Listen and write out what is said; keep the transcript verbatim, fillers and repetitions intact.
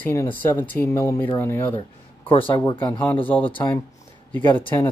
And a seventeen millimeter on the other. Of course, I work on Hondas all the time. You got a ten, a